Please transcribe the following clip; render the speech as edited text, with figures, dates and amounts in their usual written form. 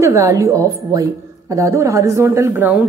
The value of y. அதாவது ஒரு horizontal ground.